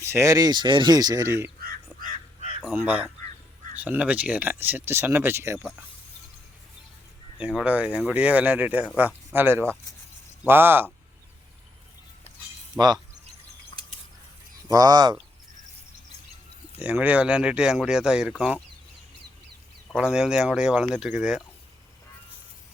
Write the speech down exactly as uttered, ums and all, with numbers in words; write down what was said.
சரி சரி சரி, ரொம்ப சொன்ன பேச்சு கேட்டேன். சிட்டு சொன்ன பேச்சு கேட்பேன். என் கூட என் கூடயே விளையாண்டுட்டு வா, மேலே ஏறு, வா வா வா வா. என் கூடயே விளையாண்டுட்டு என் கூடயே தான் இருக்கும். குழந்தையிலேருந்து என் கூடயே வளர்ந்துட்டுருக்குது.